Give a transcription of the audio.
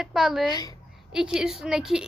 Balığı iki üstündeki.